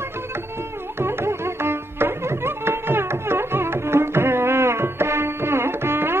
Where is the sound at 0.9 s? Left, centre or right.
Right.